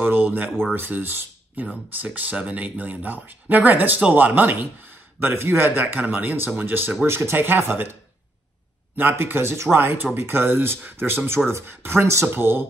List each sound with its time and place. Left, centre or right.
0.0 s a sound: right
0.7 s speech: right
2.0 s speech: right
5.2 s speech: right
7.1 s speech: right
8.9 s speech: right